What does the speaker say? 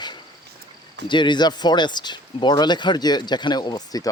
যে reserve forest বড়লেখার যেখানে অবস্থিত।